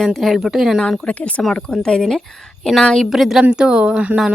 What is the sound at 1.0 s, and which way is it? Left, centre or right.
Speech, left.